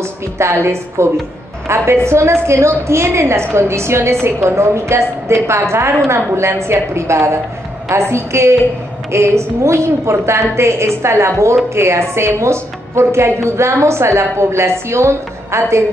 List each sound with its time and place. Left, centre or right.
0.4 s a woman's voice: right